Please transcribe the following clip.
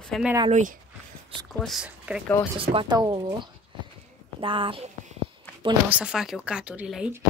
Femela lui scos, cred că o să scoată ouă, dar până o să fac eu caturile aici.